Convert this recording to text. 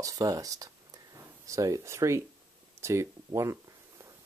First. So 3, 2, 1.